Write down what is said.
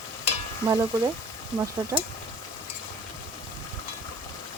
ভালো করে মশলাটা।